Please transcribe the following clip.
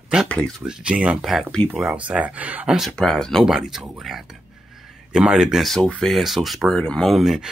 That place was jam-packed, people outside. I'm surprised nobody told what happened. It might have been so fast, so spur of the moment.